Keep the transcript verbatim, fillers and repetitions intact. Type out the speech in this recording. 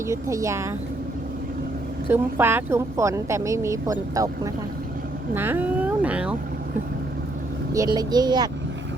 อยุธยา ครึ้มฟ้าครึ้มฝนแต่ไม่มีฝนตกนะคะ หนาวหนาว เย็นละเยือก